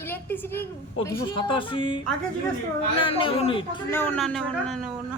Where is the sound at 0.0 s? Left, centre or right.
Centre.